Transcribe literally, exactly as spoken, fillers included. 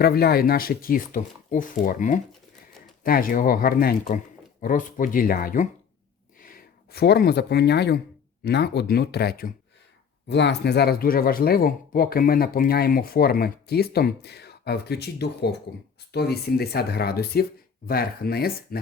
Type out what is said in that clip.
Відправляю наше тісто у форму, теж його гарненько розподіляю. Форму заповняю на одну третю. Власне, зараз дуже важливо, поки ми наповняємо форми тістом, включіть духовку сто вісімдесят градусів, верх-низ.